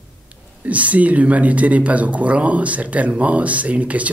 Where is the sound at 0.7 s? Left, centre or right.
Right.